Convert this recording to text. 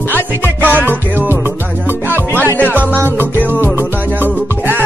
Asị gị ka Kọnụ ka ị hụrụ n'anya. Nwanne, kọmanụ ka ị hụrụ n'anya o.